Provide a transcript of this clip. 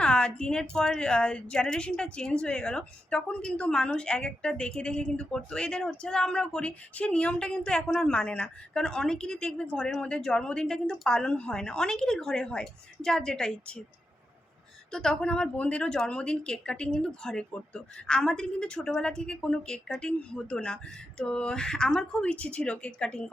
দিনের পর জেনারেশনটা চেঞ্জ হয়ে গেল, তখন কিন্তু মানুষ এক একটা দেখে দেখে কিন্তু করতো, এদের হচ্ছে তো আমরাও করি। সেই নিয়মটা কিন্তু এখন আর মানে না। কারণ অনেকেরই দেখবে ঘরের মধ্যে জন্মদিনটা কিন্তু পালন হয় না, অনেকেরই ঘরে হয়, যার যেটা ইচ্ছে। তো তখন আমার বোনদেরও জন্মদিন কেক কাটিং কিন্তু ঘরে করতো। আমাদের কিন্তু ছোটোবেলা থেকে কোনো কেক কাটিং হতো না। তো আমার খুব ইচ্ছে ছিল কেক কাটিং।